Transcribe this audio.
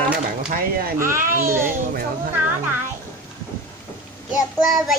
Mấy bạn có thấy em đi để mấy bạn có thấy. Giật lên và.